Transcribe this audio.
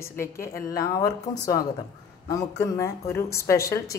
ലേക്ക് എല്ലാവർക്കും സ്വാഗതം. നമുക്കിന്ന് ഒരു സ്പെഷ്യൽ.